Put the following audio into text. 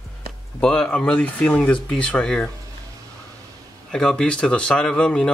But I'm really feeling this beast right here. I got Beast to the side of him, you know.